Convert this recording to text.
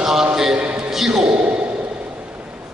変わって紀宝。